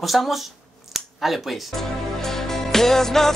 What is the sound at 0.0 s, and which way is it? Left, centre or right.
Speech, centre.